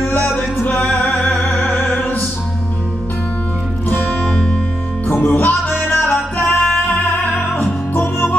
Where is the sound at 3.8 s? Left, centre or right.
Left.